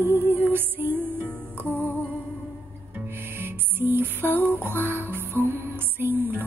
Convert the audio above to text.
醒過？是否跨風聲？